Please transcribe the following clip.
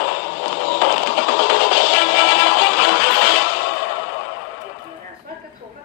Việc rà soát các khâu pháp.